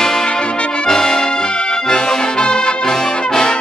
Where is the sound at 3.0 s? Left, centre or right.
Centre.